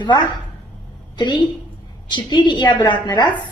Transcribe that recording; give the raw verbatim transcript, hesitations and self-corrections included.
Два, три, четыре и обратно. Раз.